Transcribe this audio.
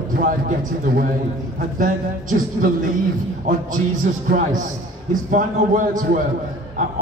Pride get in the way, and then just believe on Jesus Christ. His final words were,